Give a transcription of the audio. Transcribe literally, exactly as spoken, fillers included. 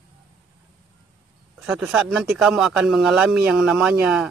Suatu saat nanti kamu akan mengalami yang namanya.